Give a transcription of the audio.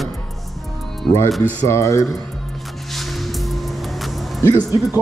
Right beside. You can call.